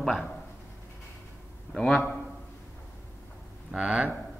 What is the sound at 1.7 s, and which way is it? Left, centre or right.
Speech, centre.